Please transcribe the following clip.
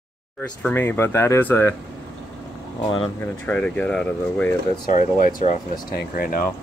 First for me, but that is a... Oh, and I'm going to try to get out of the way of it. Sorry, the lights are off in this tank right now.